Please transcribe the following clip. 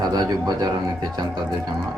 সাদা জুব্বা যারা নিতে চান তাদের জন্য।